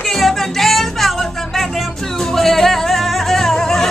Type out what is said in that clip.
Giving dance powers and Van Damme too.